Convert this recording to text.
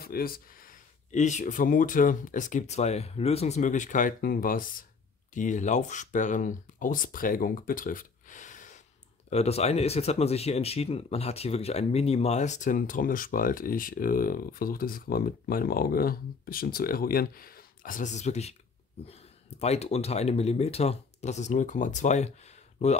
Ist. Ich vermute, es gibt zwei Lösungsmöglichkeiten, was die Laufsperrenausprägung betrifft. Das eine ist, jetzt hat man sich hier entschieden, man hat hier wirklich einen minimalsten Trommelspalt. Ich versuche das mal mit meinem Auge ein bisschen zu eruieren. Also das ist wirklich weit unter einem Millimeter. Das ist 0,2, 0,1.